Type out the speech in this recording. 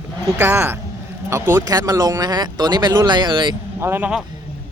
ผู้กล้า เอากู๊ดแคทมาลงนะฮะ ตัวนี้เป็นรุ่นอะไรเอ่ย อะไรนะฮะ?